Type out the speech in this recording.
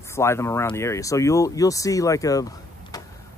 Fly them around the area. So you'll see like a